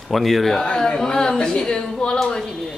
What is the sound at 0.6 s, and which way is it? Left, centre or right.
Speech, centre.